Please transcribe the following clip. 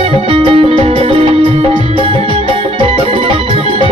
(no speech)